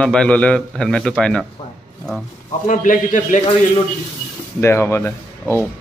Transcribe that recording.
Bike ল'লে হেলমেটটো পায় ন? পায়। অঁ। আপোনাৰ ব্লেক যেতিয়া ব্লেক আৰু য়েল্ল' দি দিছোঁ। দে, হ'ব দে। অ'।